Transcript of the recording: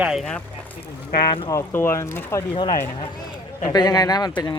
ญ่นะครับ การออกตัวไม่ค่อยดีเท่าไหร่นะครับ มันเป็นยังไงนะ มันเป็นยังไง